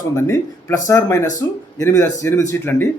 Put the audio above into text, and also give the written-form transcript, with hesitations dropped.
ఉందండి. Plus are minus 8 సీట్లు అండి.